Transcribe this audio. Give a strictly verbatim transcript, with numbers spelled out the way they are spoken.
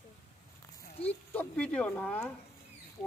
TikTok video না।